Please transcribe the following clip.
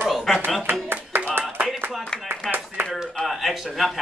World. 8 o'clock tonight, Pabst Theater, actually not.